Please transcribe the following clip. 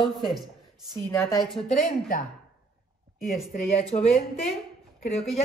Entonces, si Nata ha hecho 30 y Estrella ha hecho 20, creo que ya.